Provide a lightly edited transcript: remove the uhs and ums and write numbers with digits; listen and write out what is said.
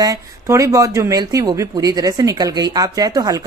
थोड़ी बहुत जो मेल थी वो भी पूरी तरह से निकल गई। आप चाहे तो हल्का।